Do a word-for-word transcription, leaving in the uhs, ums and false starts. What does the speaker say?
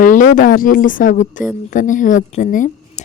ಒಳ್ಳೆಯ ದಾರಿಯಲ್ಲಿ ಸಾಗುತ್ತೆ ಅಂತಲೇ ಹೇಳ್ತೇನೆ.